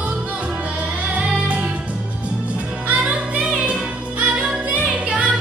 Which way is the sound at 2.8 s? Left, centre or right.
Right.